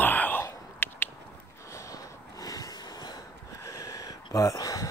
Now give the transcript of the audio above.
But